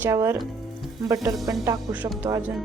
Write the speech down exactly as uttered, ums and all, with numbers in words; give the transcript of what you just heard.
त्याच्यावर बटर पण टाकू शकतो अजून.